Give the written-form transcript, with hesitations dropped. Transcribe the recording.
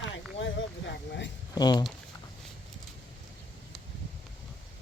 หัวว่าบ่สั่งเลย